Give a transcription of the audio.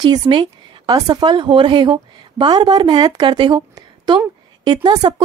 चीज़ में असफल हो रहे हो, बार बार मेहनत करते हो, तुम इतना सब।